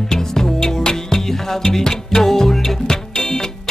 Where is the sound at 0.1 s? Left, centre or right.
Centre.